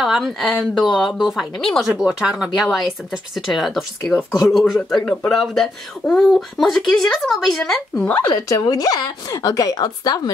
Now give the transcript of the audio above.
Było fajne. Mimo że było czarno-biała, jestem też przyzwyczajona do wszystkiego w kolorze, tak naprawdę. Uuu, może kiedyś razem obejrzymy? Może, czemu nie? Okej, odstawmy.